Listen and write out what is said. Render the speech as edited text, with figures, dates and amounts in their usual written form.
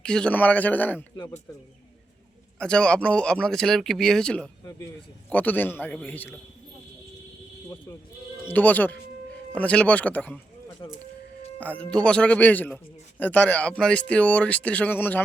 কিসের জন্য মারা গেছে এটা জানেন? না, বলতে পারবো না। আচ্ছা, আপনার ছেলের কি বিয়ে হয়েছিল? হ্যাঁ, বিয়ে হয়েছে। কতদিন আগে বিয়ে হয়েছিল? 2 বছর হচ্ছে। 2 বছর। আপনার ছেলে বয়স কত এখন? 18। আর 2 বছর আগে বিয়ে হয়েছিল। তার আপনার স্ত্রী ওর স্ত্রীর সঙ্গে কোনো ঝামেলা?